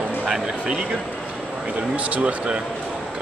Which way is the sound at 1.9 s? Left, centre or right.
Right.